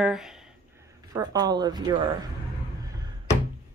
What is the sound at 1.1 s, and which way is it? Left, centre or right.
Speech, centre.